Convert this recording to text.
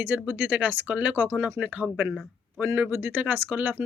নিজের বুদ্ধিতে কাজ করলে কখনো আপনি ঠকবেন না, অন্যের বুদ্ধিতে কাজ করলে আপনি।